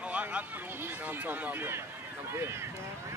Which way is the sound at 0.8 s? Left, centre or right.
Right.